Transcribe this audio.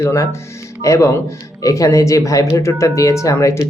না। এবং এখানে যে ভাইব্রেটরটা দিয়েছে আমরা একটু